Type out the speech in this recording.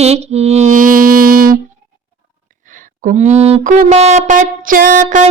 కుంకుమ పచ్చ.